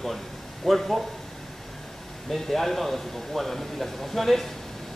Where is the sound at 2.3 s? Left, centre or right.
Centre.